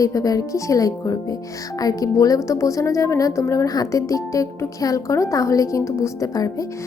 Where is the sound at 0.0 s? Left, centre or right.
Left.